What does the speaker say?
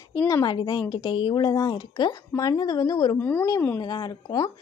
இந்த மாதிரி தான் என்கிட்ட இவ்வளோ தான் இருக்குது. மண்ணது வந்து ஒரு மூணே மூணு தான் இருக்கும்.